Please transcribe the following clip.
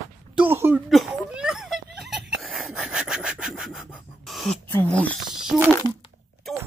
It was so.